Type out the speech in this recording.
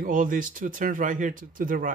All these two turns right here to the right.